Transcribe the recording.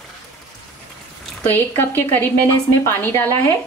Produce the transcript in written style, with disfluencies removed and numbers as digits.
तो 1 कप के करीब मैंने इसमें पानी डाला है।